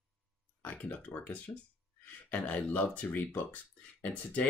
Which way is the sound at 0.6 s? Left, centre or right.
Left.